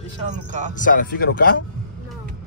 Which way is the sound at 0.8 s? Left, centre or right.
Left.